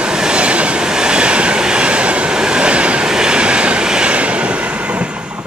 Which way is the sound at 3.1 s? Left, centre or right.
Right.